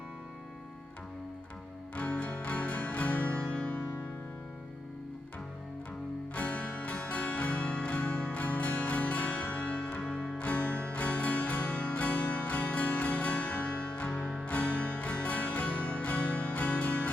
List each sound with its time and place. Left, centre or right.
2.0 s music: left
3.4 s music: left
6.3 s music: left